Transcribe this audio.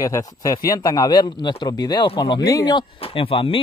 Que se sientan a ver nuestros videos con los niños, en familia.